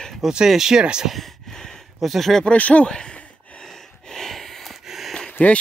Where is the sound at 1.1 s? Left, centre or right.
Centre.